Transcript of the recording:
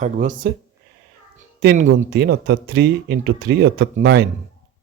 থাকবে হচ্ছে 3 গুণ 3, অর্থাৎ 3 ইন্টু 3, অর্থাৎ 9।